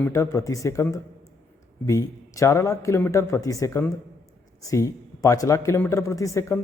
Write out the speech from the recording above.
Metre प्रति second, B 4 lakh kilometre प्रति second, C 5 lakh kilometre प्रति सेकंद।